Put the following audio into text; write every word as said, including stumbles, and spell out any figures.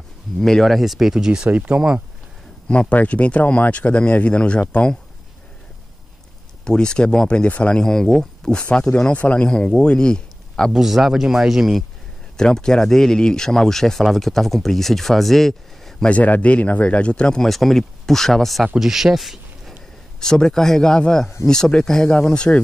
Melhor a respeito disso aí, porque é uma, uma parte bem traumática da minha vida no Japão. Por isso que é bom aprender a falar Nihongo. O fato de eu não falar Nihongo, ele abusava demais de mim. Trampo que era dele, ele chamava o chefe, falava que eu tava com preguiça de fazer, mas era dele, na verdade, o trampo, mas como ele puxava saco de chefe, sobrecarregava, me sobrecarregava no serviço.